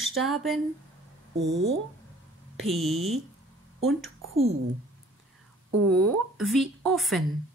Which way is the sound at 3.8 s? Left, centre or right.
Right.